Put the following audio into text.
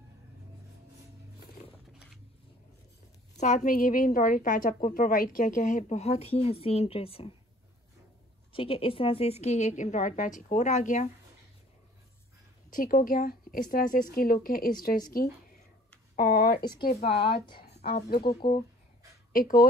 साथ में ये भी एम्ब्रॉयडरी पैच आपको प्रोवाइड किया गया है। बहुत ही हसीन ड्रेस है, ठीक है। इस तरह से इसकी एक एम्ब्रॉयडरी पैच एक और आ गया, ठीक हो गया। इस तरह से इसकी लुक है इस ड्रेस की। और इसके बाद आप लोगों को एक और।